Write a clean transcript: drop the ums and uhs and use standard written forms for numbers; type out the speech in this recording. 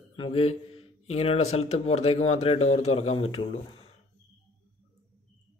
നമുക്ക് ഇങ്ങനെയുള്ള സ്ഥലത്ത് പുറത്തേക്ക് മാത്രമേ ഡോർ തുറക്കാൻ പറ്റുള്ളൂ.